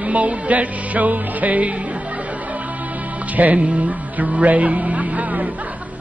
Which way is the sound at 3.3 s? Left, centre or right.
Right.